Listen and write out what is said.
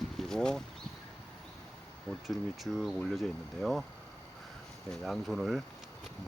그리고 옷주름이 쭉 올려져 있는데요. 네, 양손을.